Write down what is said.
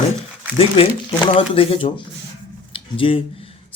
দেখবে তোমরা হয়তো দেখেছো যে।